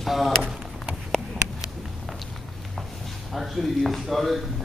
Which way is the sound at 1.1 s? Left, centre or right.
Centre.